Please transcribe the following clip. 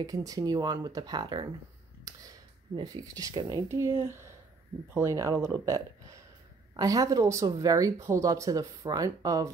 Continue on with the pattern. And if you could just get an idea, I'm pulling out a little bit. I have it also very pulled up to the front of